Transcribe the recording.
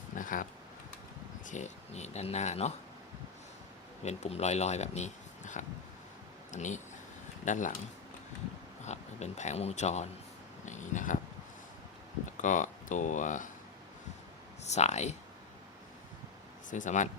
นะครับ โอเค นี่ด้านหน้าเนาะ เป็นปุ่มลอยๆแบบนี้นะครับ อันนี้ ด้านหลัง นะครับเป็นแผงวงจรอย่างนี้นะครับ แล้วก็ตัว สาย ซึ่งสามารถ